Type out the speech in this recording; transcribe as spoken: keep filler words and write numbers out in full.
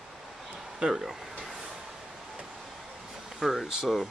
There we go. Alright, so.